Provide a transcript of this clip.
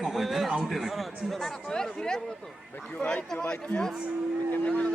কমায় দেন, আউটে রাখেন।